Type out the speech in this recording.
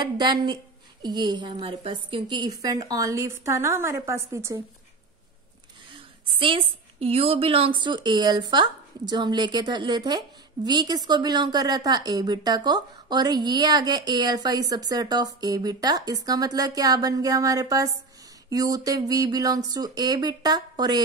Then ये है हमारे पास, क्योंकि if and only if था ना हमारे पास पीछे। Since u belongs to A alpha जो हम लेके ले थे, v किसको बिलोंग कर रहा था, ए बीटा को, और ये आ गया A alpha is subset of A beta। इसका मतलब क्या बन गया हमारे पास, u ते v belongs to A beta और a।